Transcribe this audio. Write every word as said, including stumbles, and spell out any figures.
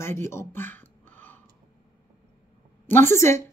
By the Oba. Now see say.